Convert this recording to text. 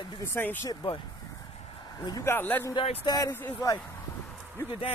Do the same shit, but when you got legendary status, it's like you could damn.